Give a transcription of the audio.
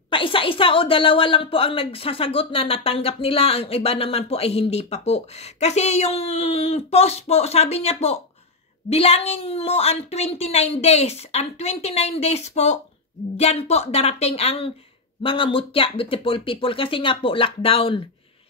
Paisa-isa o dalawa lang po ang nagsasagot na natanggap nila, ang iba naman po ay hindi pa po. Kasi yung post po, sabi niya po, bilangin mo ang 29 days. Ang 29 days po, dyan po darating ang mga mutya, beautiful people. Kasi nga po, lockdown.